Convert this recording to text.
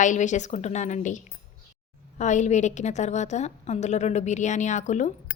Oil వేసేసుకుంటున్నానండి. Oil వేడెక్కిన తర్వాత అందులో 2 బిర్యానీ ఆకులు,